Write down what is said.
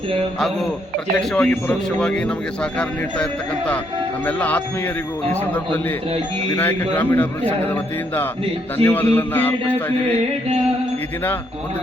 ಹಾಗೂ ಪ್ರತ್ಯಕ್ಷವಾಗಿ ಪರೋಕ್ಷವಾಗಿ ನಮಗೆ ಸಹಕಾರ ನೀಡ್ತಾ ಇರ್ತಕ್ಕಂಥ ನಮ್ಮೆಲ್ಲ ಆತ್ಮೀಯರಿಗೂ ಈ ಸಂದರ್ಭದಲ್ಲಿ ವಿನಾಯಕ ಗ್ರಾಮೀಣ ಅಭಿವೃದ್ಧಿ ಸಂಘದ ವತಿಯಿಂದ ಧನ್ಯವಾದಗಳನ್ನು ಅರ್ಪಿಸ್ತಾ ಇದ್ದೀವಿ. ಈ ದಿನ ಒಂದು.